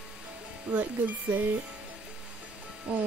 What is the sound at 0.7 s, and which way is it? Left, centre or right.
Chime, right.